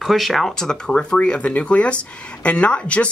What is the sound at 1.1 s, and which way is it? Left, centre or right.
Speech, centre.